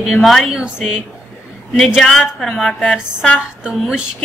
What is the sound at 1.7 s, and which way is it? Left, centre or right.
A woman's voice, centre.